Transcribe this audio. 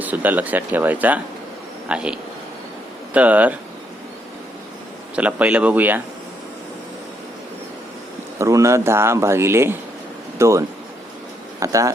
सुद्धा लक्षात ठेवायचा आहे. तर चला, पहिलं बघूया, ऋण 10 भागिले 2. आता.